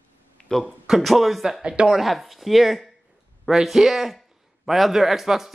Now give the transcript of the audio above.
The controllers that I don't have here, right here. My other Xbox.